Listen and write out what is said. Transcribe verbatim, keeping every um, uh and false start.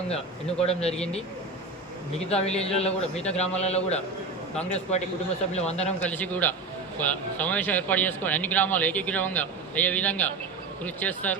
ఎన్నుకోవడం జరిగింది. మిగతా విలేజ్లలో కూడా, మిగతా గ్రామాలలో కూడా కాంగ్రెస్ పార్టీ కుటుంబ సభ్యులు అందరం కలిసి కూడా ఒక సమావేశం ఏర్పాటు చేసుకొని అన్ని గ్రామాలు ఏకీగ్రీవంగా అయ్యే విధంగా కృషి చేస్తారు.